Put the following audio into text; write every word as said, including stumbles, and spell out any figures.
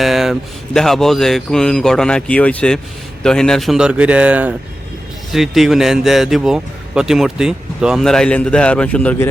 দেখাবো যে কোন ঘটনা কি হয়েছে। তো হেনার সুন্দর করে স্মৃতি গুনে দিব প্রতিমূর্তি। তো আপনারা আইলেন দেখা পারবেন সুন্দর করে।